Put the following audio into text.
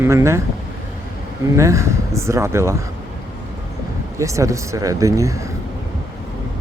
Мене не зрадила. Я сяду всередині.